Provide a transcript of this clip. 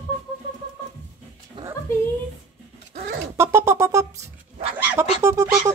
Puppies. Pup, pup, pup, pup, pups. Pup, pup, pup, pup, pup.